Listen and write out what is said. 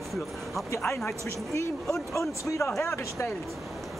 Geführt, habt die Einheit zwischen ihm und uns wiederhergestellt.